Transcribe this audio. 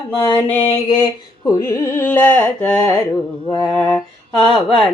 ಮನೆಗೆ ಹುಲ್ಲ ತರುವ ಅವನ.